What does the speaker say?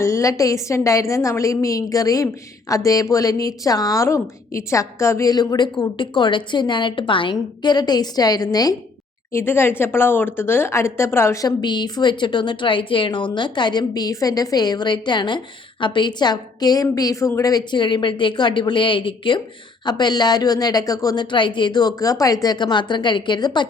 നല്ല ടേസ്റ്റ് ഉണ്ടായിരുന്നു. നമ്മൾ ഈ മീൻകറിയും അതേപോലെ തന്നെ ഈ ചാറും ഈ ചക്കവിയലും കൂടി കൂട്ടി കുഴച്ച് തിന്നാനായിട്ട് ഭയങ്കര ടേസ്റ്റ് ആയിരുന്നേ. ഇത് കഴിച്ചപ്പോഴാണ് ഓർത്തത് അടുത്ത പ്രാവശ്യം ബീഫ് വെച്ചിട്ടൊന്ന് ട്രൈ ചെയ്യണമെന്ന്. കാര്യം ബീഫ് എന്റെ ഫേവറേറ്റ് ആണ്. അപ്പോൾ ഈ ചക്കയും ബീഫും കൂടെ വെച്ച് കഴിയുമ്പോഴത്തേക്കും അടിപൊളിയായിരിക്കും. അപ്പോൾ എല്ലാവരും ഒന്ന് ഇടയ്ക്കൊക്കെ ഒന്ന് ട്രൈ ചെയ്ത് നോക്കുക. പഴുത്തതൊക്കെ മാത്രം കഴിക്കരുത്.